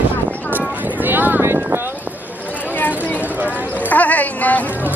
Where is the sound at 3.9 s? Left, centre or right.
Left.